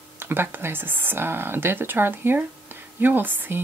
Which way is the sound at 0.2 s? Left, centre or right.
Right.